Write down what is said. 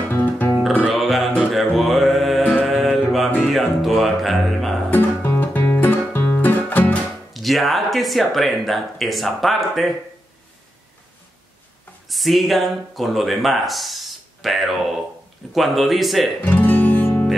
Rogando que vuelva mi llanto a calmar. Ya que se aprendan esa parte, sigan con lo demás. Pero cuando dice,